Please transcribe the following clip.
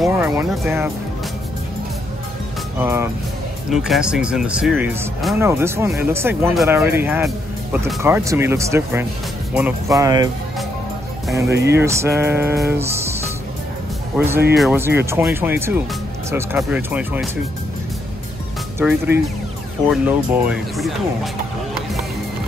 I wonder if they have new castings in the series. I don't know. This one, it looks like one that I already had, but the card to me looks different. 1 of 5. And the year says, where's the year? Where's the year? 2022. It says copyright 2022. 33 Ford Lowboy. Pretty cool.